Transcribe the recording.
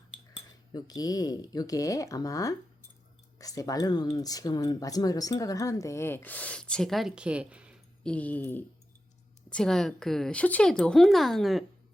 요게 아마 글쎄 말로는 지금은 마지막이라고 생각을 하는데, 제가 이렇게 제가 그 쇼츠에도 홍랑을